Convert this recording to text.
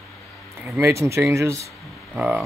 I've made some changes.